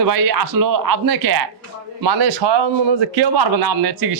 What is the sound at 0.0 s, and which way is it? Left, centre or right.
Speech, right.